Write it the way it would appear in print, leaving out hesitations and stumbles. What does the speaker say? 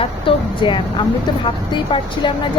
মারাত্মক জ্যাম। আমি তো ভাবতেই পারছিলাম না যে।